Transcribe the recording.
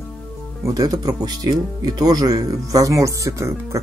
Вот это пропустил. И тоже возможность это как.